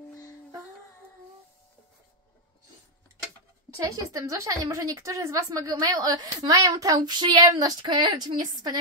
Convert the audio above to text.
Cześć, jestem Zosia, nie może niektórzy z Was mają tę przyjemność kojarzyć mnie z wspaniałym.